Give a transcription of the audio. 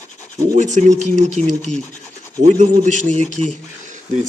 Ой, це мілкий, мілкий, мілкий. Ой, доводочний який. Дивіться.